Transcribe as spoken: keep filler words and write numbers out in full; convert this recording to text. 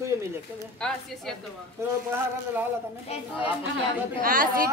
Ah, sí es cierto, va. Pero lo puedes agarrar de la ala también. Ah, sí.